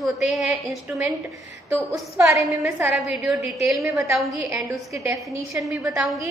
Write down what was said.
होते हैं इंस्ट्रूमेंट, तो उस बारे में मैं सारा वीडियो डिटेल में बताऊंगी एंड उसकी डेफिनेशन भी बताऊंगी।